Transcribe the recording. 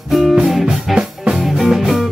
(no speech)